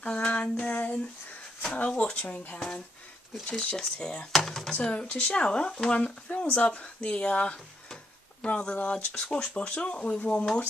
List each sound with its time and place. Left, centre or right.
0.0 s speech: left
3.5 s speech: centre
4.8 s speech: left